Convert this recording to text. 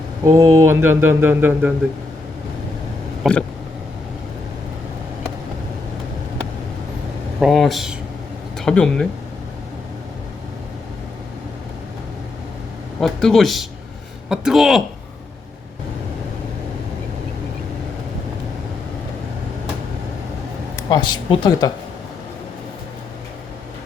오, 안돼 안돼 안돼 안돼 안돼 안돼. 아씨, 답이 없네. 아, 뜨거 씨. 아, 뜨거. 아씨, 못하겠다.